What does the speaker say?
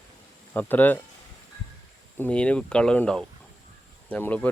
അത്ര മീൻ വിൽക്കാനുള്ളതുണ്ടാവും. നമ്മളിപ്പോൾ.